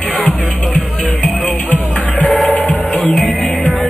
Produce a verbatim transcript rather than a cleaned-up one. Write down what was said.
Original.